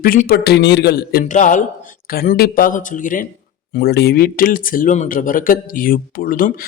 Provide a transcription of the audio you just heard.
பின்பற்றினீர்கள் என்றால் கண்டிப்பாக சொல்கிறேன், உங்களுடைய வீட்டில் செல்வம் என்ற பரக்கத் எப்பொழுதும்.